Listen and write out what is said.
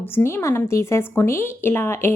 ని మనం తీసేసుకుని ఇలా.